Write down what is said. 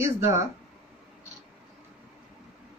Is the